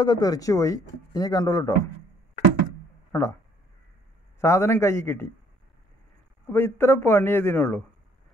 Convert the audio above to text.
ഒക്കെ തെറിച്ച് പോയി. ഇനി കണ്ടോളൂ കേട്ടോ, കണ്ടോ സാധനം കയ്യിൽ കിട്ടി. അപ്പോൾ ഇത്ര പണി ഇതിനുള്ളൂ.